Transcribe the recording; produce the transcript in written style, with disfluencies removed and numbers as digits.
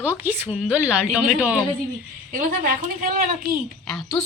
ও কি সুন্দর লাল টমেটো। এগুলো সব এখনই ফেলবে নাকি? এত।